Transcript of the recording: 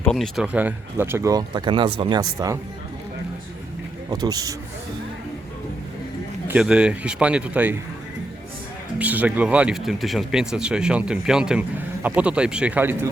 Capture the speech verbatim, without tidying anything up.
Przypomnieć trochę, dlaczego taka nazwa miasta. Otóż kiedy Hiszpanie tutaj przyżeglowali w tym tysiąc pięćset sześćdziesiątym piątym, a po to tutaj przyjechali tylko